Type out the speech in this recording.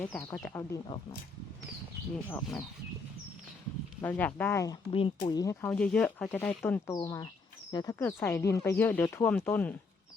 จ๋าก็จะเอาดินออกหน่อย ดินออกหน่อย เราอยากได้ดินปุ๋ยให้เขาเยอะๆเขาจะได้ต้นโตมา เดี๋ยวถ้าเกิดใส่ดินไปเยอะเดี๋ยวท่วมต้น